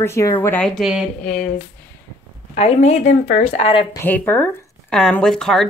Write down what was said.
Here, what I did is I made them first out of paper with card.